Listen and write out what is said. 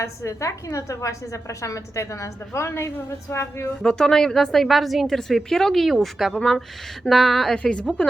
Taki, no to właśnie zapraszamy tutaj do nas do Wolnej we Wrocławiu. Bo to nas najbardziej interesuje. Pierogi i łóżka, bo mam na Facebooku,